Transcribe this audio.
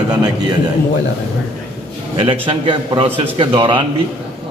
पैदा न किया जाए। इलेक्शन के प्रोसेस के दौरान भी।